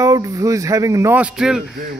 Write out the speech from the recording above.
Who is having nostril.